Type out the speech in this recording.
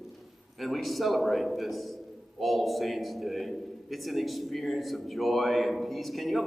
And we celebrate this All Saints' Day. It's an experience of joy and peace. Can you